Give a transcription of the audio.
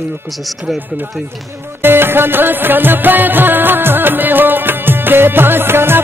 کو سبسکرائب کنا۔ Thank you. خناس کنا پیغام ہو، دے پاس کنا۔